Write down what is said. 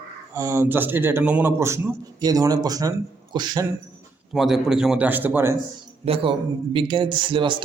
Just এটা একটা নমুনা প্রশ্ন, এই ধরনের কোশ্চেন তোমাদের পরীক্ষার মধ্যে আসতে পারে। দেখো, বিজ্ঞানের সিলেবাসটা।